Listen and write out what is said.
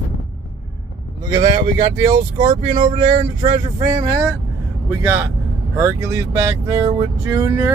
Look at that. We got the old Scorpion over there in the Treasure Fam hat. We got Hercules back there with Junior.